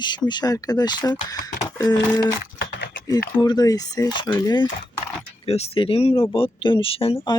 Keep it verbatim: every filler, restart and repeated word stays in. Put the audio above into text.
Düşmüş arkadaşlar. Ee, burada ise şöyle göstereyim. Robot dönüşen.